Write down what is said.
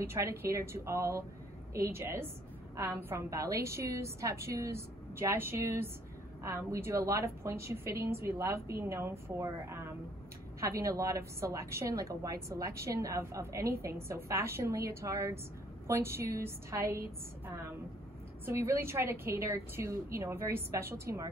We try to cater to all ages, from ballet shoes, tap shoes, jazz shoes. We do a lot of pointe shoe fittings. We love being known for having a lot of selection, like a wide selection of anything. So fashion leotards, pointe shoes, tights. So we really try to cater to, you know, a very specialty market.